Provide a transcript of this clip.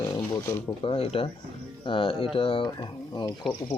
বোতল পোকা, এটা খুব।